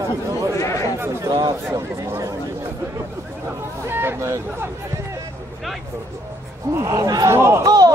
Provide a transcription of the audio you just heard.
Koncentracja, panowie. Karnego.